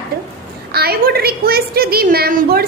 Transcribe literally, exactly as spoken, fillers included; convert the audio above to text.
I would request the members.